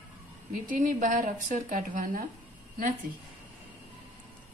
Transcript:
લીટીની બહાર અક્ષર કાઢવાના નથી.